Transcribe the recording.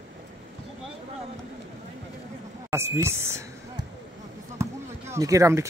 5-20। निकै राम्रो।